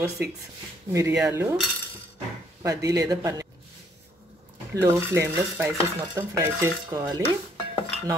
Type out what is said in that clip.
6 మిరియాలు 10 లేదా 12. లో ఫ్లేమ్లో స్పైసెస్ మొత్తం ఫ్రై చేసుకోవాలి.